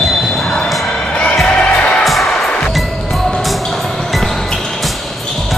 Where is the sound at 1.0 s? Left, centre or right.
Centre.